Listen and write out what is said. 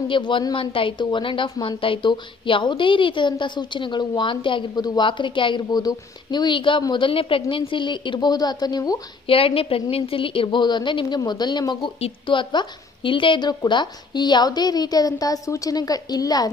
ನಿಮಗೆ 1 ಮಂತ್ ಆಯಿತು, 1.5 ಮಂತ್ ಆಯಿತು, ಯಾವುದೇ ರೀತಿಯಾದಂಥ ಸೂಚನೆಗಳು, ವಾಂತಿ ಆಗಿರ್ಬೋದು, ವಾಕರಿಕೆ ಆಗಿರ್ಬೋದು, ನೀವು ಈಗ ಮೊದಲನೇ ಪ್ರೆಗ್ನೆನ್ಸಿಲಿ ಇರಬಹುದು ಅಥವಾ ನೀವು ಎರಡನೇ ಪ್ರೆಗ್ನೆನ್ಸಿಲಿ ಇರಬಹುದು. ಅಂದರೆ ನಿಮಗೆ ಮೊದಲನೇ ಮಗು ಇತ್ತು ಅಥವಾ ಇಲ್ಲದೇ ಇದ್ದರೂ ಕೂಡ ಈ ಯಾವುದೇ ರೀತಿಯಾದಂತಹ ಸೂಚನೆಗಳು ಇಲ್ಲ.